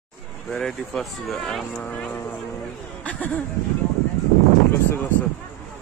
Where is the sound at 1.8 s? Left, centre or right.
Centre.